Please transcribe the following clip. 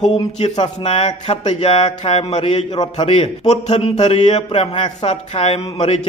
ភូមិជាតិសាសនាខត្តយាខេមរាជរដ្ឋរាជពុទ្ធិនធរាព្រះមហាក្សត្រខេមរាជ។